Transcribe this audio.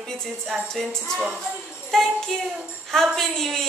Repeat it at 2012. Thank you. Happy New Year.